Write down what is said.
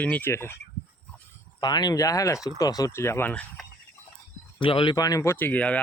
નીચે છે. પાણી જાહે એટલે છૂટો છૂટી જવાના. જો ઓલી પાણી પહોંચી ગઈ હવે.